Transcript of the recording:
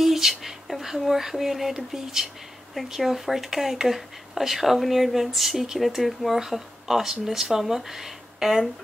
Beach. En we gaan morgen weer naar de beach. Dankjewel voor het kijken. Als je geabonneerd bent, zie ik je natuurlijk morgen. Awesomeness van me. En